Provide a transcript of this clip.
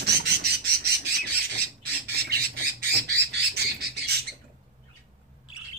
(no speech)